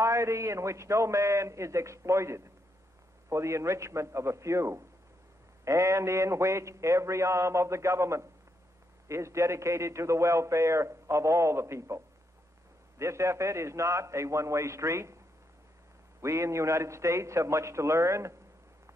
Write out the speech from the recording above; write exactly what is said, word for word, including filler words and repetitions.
Society in which no man is exploited for the enrichment of a few, and in which every arm of the government is dedicated to the welfare of all the people. This effort is not a one-way street. We in the United States have much to learn.